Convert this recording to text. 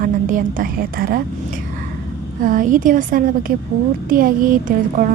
ಮಹಾನಂದಿ ಅಂತ ಹೇಳ್ತಾರೆ. ಈ ದೇವಸ್ಥಾನದ ಬಗ್ಗೆ ಪೂರ್ತಿಯಾಗಿ ತಿಳಿದುಕೊಳ್ಳೋಣ.